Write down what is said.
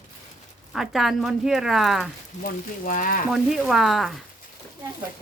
อาจารย์มนทิรา มนทิวา มนทิวา ยังบ่